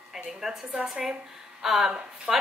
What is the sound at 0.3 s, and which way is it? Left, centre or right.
Speech, centre.